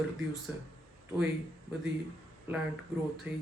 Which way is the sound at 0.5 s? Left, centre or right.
Centre.